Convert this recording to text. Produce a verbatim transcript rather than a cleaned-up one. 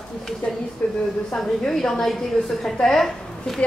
Socialiste de, de Saint-Brieuc. Il en a été le secrétaire. C'était